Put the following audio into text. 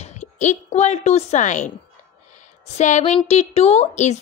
Equal to sign. 72 is